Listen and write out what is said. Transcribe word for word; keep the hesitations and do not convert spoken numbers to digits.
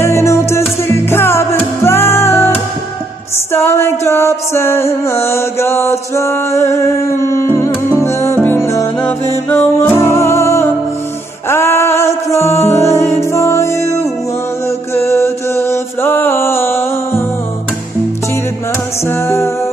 I noticed the carpet burn, stomach drops and I got turned. There'll be none of him no more. I cried for you on the curtain floor, cheated myself.